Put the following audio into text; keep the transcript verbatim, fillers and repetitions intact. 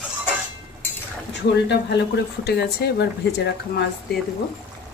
ঝোলটা ভালো করে ফুটে গেছে, এবার ভেজে রাখা মাছ দিয়ে দেবো।